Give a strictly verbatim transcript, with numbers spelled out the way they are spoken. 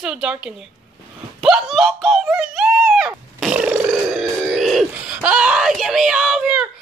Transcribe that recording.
So dark in here. But look over there! Ah, get me out of here!